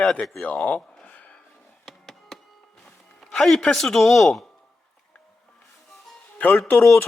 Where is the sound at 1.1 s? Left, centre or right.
Left.